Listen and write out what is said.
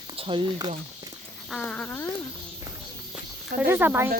절경. 아. 그래서 많이.